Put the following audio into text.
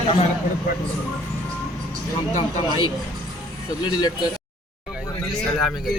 थांब थांब थांब, ऐक, सगळे डिलीट कर. निघाले आम्ही घरी.